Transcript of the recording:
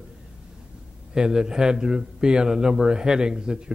And it had to be on a number of headings that you